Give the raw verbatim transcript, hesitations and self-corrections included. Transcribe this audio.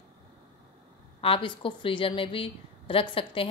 आप इसको फ्रीजर में भी रख सकते हैं।